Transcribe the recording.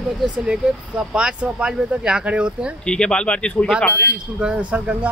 बजे से लेकर 5, 5:15 बजे तक यहाँ खड़े होते हैं। ठीक है, बाल भारती स्कूल के सामने। स्कूल का सर गंगा।